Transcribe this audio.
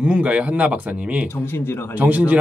전문가의 한나 박사님이 정신질환 관련해서. 정신질환.